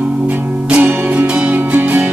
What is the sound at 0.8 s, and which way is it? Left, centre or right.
Music, right.